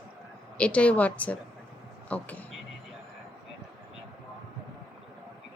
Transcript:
এটাই হোয়াটসঅ্যাপ। ওকে।